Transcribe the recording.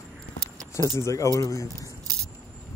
Justin's like, I want to leave.